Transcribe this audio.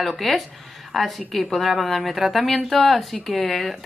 Lo que es, así que podrá mandarme tratamiento, así que.